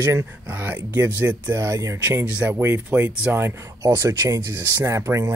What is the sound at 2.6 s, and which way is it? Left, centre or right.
Speech, right.